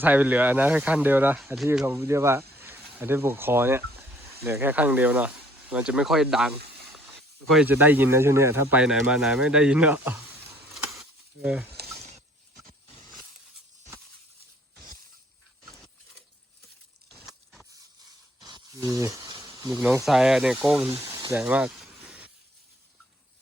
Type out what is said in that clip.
ใส่ไปเหลือนะแค่ข้างเดียวนะอันที่เขาเรียกว่า อันที่ปกคอเนี่ย เหลือแค่ข้างเดียวเนาะมันจะไม่ค่อยดัง ไม่ค่อยจะได้ยินนะช่วงเนี้ยถ้าไปไหนมาไหนไม่ได้ยินเนาะ เออ มี ลูกน้องทรายอะเนี่ยโก้งใหญ่มาก